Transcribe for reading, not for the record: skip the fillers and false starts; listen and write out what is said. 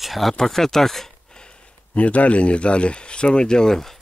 А пока так, не дали, не дали. Что мы делаем?